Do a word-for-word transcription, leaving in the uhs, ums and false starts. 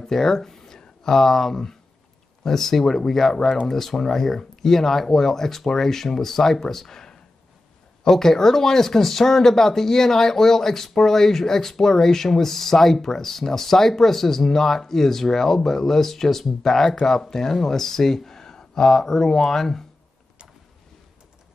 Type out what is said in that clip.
There. Um, let's see what we got right on this one right here. E N I oil exploration with Cyprus. Okay, Erdogan is concerned about the E N I oil exploration, exploration with Cyprus. Now, Cyprus is not Israel, but let's just back up then. Let's see. Uh, Erdogan.